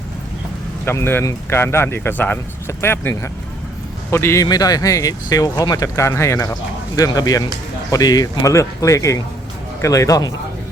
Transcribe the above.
ดำเนินการด้านเอกสารสักแป๊บหนึ่งฮะ พอดีไม่ได้ให้เซลล์เขามาจัดการให้นะครับ เรื่องทะเบียนพอดีมาเลือกเลขเอง ก็เลยต้อง